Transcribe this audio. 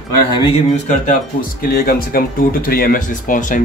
अगर heavy game use करते हैं आपको उसके लिए कम से कम 2 to 3 ms response time.